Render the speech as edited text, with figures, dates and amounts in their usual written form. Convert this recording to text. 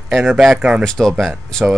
And her back arm is still bent. So